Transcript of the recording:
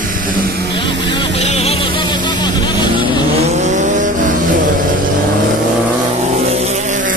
Cuidado, cuidado, cuidado, vamos, vamos, vamos, vamos.